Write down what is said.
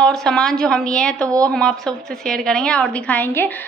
और सामान जो हम लिए हैं तो वो हम आप सबसे शेयर करेंगे और दिखाएंगे।